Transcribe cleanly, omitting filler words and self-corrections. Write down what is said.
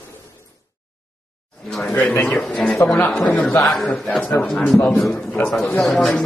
Great, thank you. But we're not putting them back. That's fine.